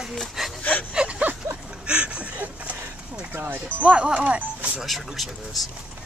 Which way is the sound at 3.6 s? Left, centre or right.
Right.